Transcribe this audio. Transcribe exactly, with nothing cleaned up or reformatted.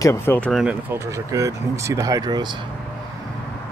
Kept a filter in it, and the filters are good. You can see the hydros.